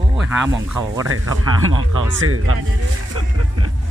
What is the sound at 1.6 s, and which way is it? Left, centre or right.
Speech, right.